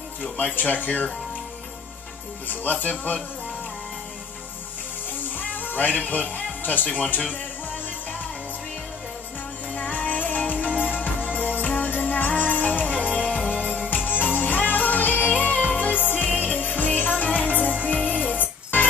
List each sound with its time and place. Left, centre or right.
0.6 s speech: left
2.4 s speech: left
5.5 s music: left
6.0 s speech: left
9.8 s music: left